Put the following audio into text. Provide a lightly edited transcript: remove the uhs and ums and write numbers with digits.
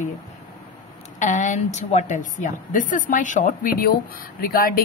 And what else? Yeah, this is my short video regarding.